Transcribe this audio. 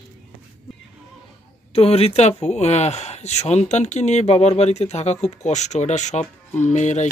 তো রীতা আপু, সন্তানকে নিয়ে বাবার বাড়িতে থাকা খুব কষ্ট, এটা সব মেয়েরাই।